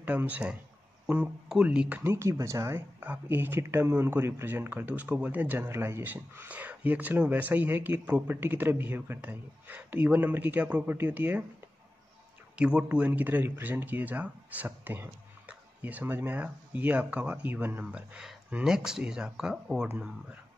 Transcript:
Terms हैं उनको लिखने की बजाय आप एक ही टर्म में उनको रिप्रेजेंट कर दो, उसको बोलते हैं जनरलाइजेशन। ये एक्चुअली में वैसा ही है कि एक प्रॉपर्टी की तरह बिहेव करता है ये। तो इवन नंबर की क्या प्रॉपर्टी होती है कि वो 2n की तरह रिप्रेजेंट किए जा सकते हैं। ये समझ में आया? ये आपका हुआ even number. Next is आपका ऑड नंबर।